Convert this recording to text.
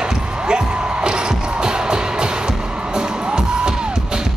Yeah.